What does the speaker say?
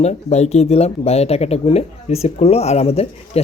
না, বাইকেই দিলাম। ভাইয়ের টাকাটা গুনে রিসিভ করলো আর আমাদের।